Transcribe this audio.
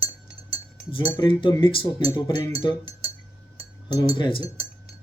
जोपर्यंत मिक्स होत नाही तोपर्यंत हलवत राहायचं.